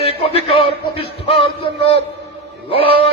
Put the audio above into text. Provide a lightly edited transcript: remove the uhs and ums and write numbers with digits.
অধিকার প্রতিষ্ঠার জন্য লড়াই।